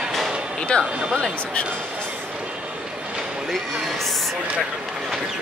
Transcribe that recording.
এটা double line section বলে ইস।